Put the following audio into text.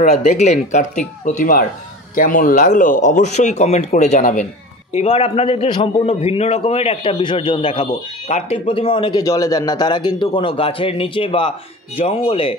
আপনারা দেখলেন কার্তিক প্রতিমার, কেমন লাগলো অবশ্যই কমেন্ট করে জানাবেন। এবার আপনাদেরকে সম্পূর্ণ ভিন্ন রকমের একটা বিসর্জন দেখাবো। কার্তিক প্রতিমা অনেকে জলে দেন না, তারা কিন্তু কোনো গাছের নিচে বা জঙ্গলে।